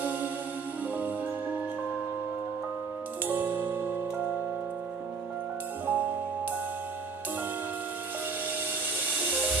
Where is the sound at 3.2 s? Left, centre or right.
Right.